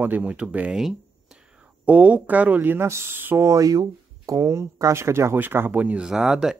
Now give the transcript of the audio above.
Muito bem. Ou Carolina Soil com casca de arroz carbonizada.